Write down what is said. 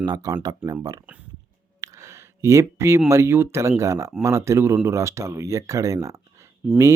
నా contact number. AP మరియు తెలంగాణ, మన తెలుగు రెండు రాష్ట్రాలు ఎక్కడైనా మీ